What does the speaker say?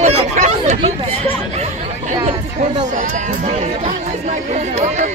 Yeah,